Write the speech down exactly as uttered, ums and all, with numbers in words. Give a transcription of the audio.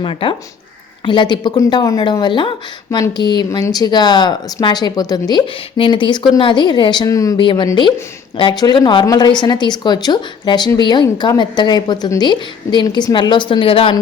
అనమాట. ఇలా తిప్పుకుంటూ ఉండడం వల్ల మనకి మంచిగా స్మాష్ అయిపోతుంది. నేను తీసుకున్నది రేషన్ బియ్యం అండి. యాక్చువల్గా నార్మల్ రైస్ అయినా తీసుకోవచ్చు, రేషన్ బియ్యం ఇంకా మెత్తగా అయిపోతుంది. దీనికి స్మెల్ వస్తుంది కదా.